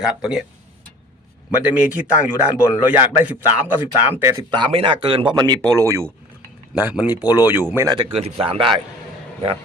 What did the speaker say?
ครับตัวนี้ มันจะมีที่ตั้งอยู่ด้านบน เราอยากได้ 13 ก็ 13 แต่ 13 ไม่น่าเกินเพราะมันมีโปโลอยู่ นะมันมีโปโลอยู่ไม่น่าจะเกิน 13 ได้ นะ